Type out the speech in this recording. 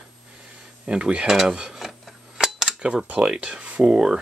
And we have cover plate for